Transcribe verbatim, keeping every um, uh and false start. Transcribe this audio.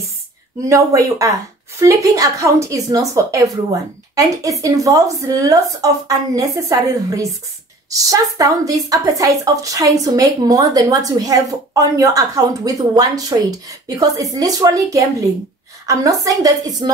Know where you are. Flipping account is not for everyone, and it involves lots of unnecessary risks. Shut down this appetite of trying to make more than what you have on your account with one trade, because it's literally gambling. I'm not saying that it's not.